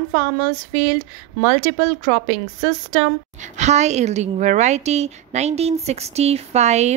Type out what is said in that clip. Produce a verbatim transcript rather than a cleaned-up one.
Farmer's Field, Multiple Cropping System, High Yielding Variety, nineteen sixty-five.